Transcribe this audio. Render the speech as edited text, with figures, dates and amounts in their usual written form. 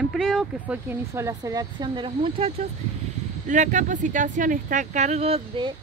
Empleo, que fue quien hizo la selección de los muchachos. La capacitación está a cargo de